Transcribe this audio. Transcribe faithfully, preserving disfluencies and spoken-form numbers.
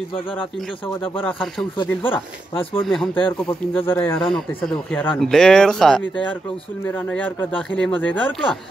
دوه زره پنځه سوه د بره خرچه وشوه دلبره، پاسپورټ مې هم تیار کړو په پنځه زره یارانو، قصه د هوښیارانو. ډېر ښه. مې تیار کړه، اصول مې رانه یار کړه، داخلي مزیدار کړه.